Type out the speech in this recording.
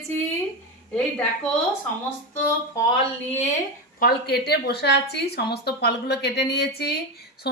এই দেখো সমস্ত ফল নিয়ে ফল কেটে বসে আছি, সমস্ত ফলগুলো কেটে নিয়েছি।